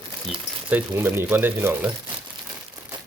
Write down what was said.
จิใส่ถุงแบบนี้ก่อนได้พี่น้องนะ